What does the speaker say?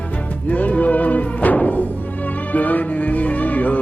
Geliyor, dönüyor.